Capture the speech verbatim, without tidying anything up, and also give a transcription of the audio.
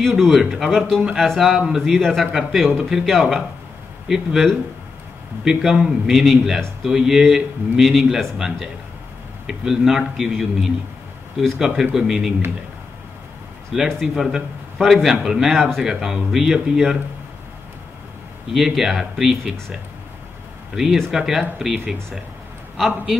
You do it, अगर तुम ऐसा मजीद ऐसा करते हो तो फिर क्या होगा? It will become meaningless, तो ये मीनिंगलेस बन जाएगा। It will not give you meaning, तो इसका फिर कोई मीनिंग नहीं रहेगा। Let's see further. For example मैं आपसे कहता हूँ रीअपियर, ये क्या है? प्रीफिक्स है। री इसका क्या है? प्रीफिक्स है। अब इन।